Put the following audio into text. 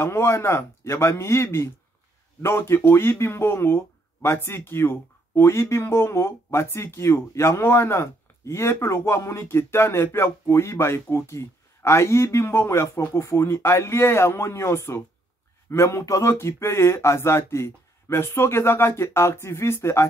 Yango wana ya bamiyibi. Donc oyibi mbongo, batiki yo, oyibi mbongo, batiki yo. Yango wana ye mpe lokola amoni ke tana mpe ya koyiba ekoki, ayibi mbongo ya Francophonie, alie yango nyonso, me moto azokipe ye aza te. Me soki eza kaka activiste.